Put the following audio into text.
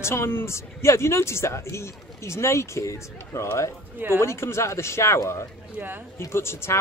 Sometimes, yeah, have you noticed that? He's naked, right? Yeah. But when he comes out of the shower, he puts a towel.